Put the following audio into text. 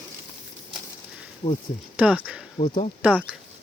Оце. Так, Отак? Так.